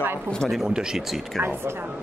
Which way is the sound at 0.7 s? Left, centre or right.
Centre.